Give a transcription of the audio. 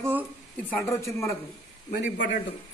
ఇది సెంటర్ వచ్చింది మనకు, మెయిన్ ఇంపార్టెంట్.